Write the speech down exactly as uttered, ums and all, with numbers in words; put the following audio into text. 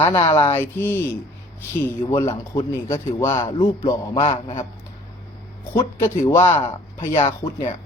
านารายณ์ที่ขี่อยู่บนหลังครุฑนี่ก็ถือว่ารูปหล่อมากนะครับ ครุฑก็ถือว่าพญาครุฑเนี่ย